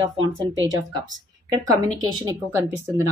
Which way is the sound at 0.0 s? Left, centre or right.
Centre.